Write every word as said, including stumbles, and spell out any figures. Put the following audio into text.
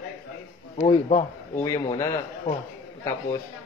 Uwi ba? Uwi muna. Oh. Tapos,